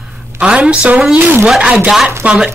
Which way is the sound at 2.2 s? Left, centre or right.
Right.